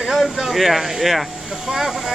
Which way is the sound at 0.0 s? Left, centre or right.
Centre.